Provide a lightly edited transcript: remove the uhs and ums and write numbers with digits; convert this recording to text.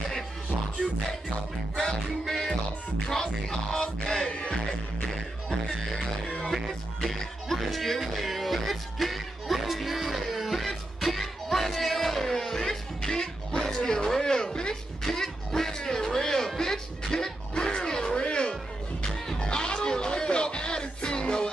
Won't you take your big value meal? Call me all day. Bitch, get real. Bitch, get real. Bitch, get real. Bitch, get real. Bitch, get real. Bitch, get real. Bitch, get real. Bitch, get real. Bitch, get real. I don't like your attitude. No.